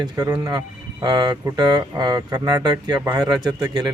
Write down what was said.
करून कुठं कर्नाटक या बाहेर राज्यात गेलेले.